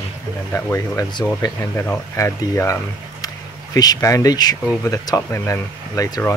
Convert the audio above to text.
And then that way he'll absorb it, and then I'll add the fish bandage over the top, and then later on.